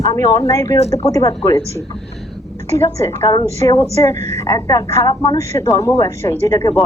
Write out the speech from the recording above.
আমি অন্যায়ের বিরুদ্ধে প্রতিবাদ করেছি, ঠিক আছে? কারণ সে হচ্ছে একটা খারাপ মানুষ, সে ধর্ম ব্যবসায়ী যেটাকে বলে।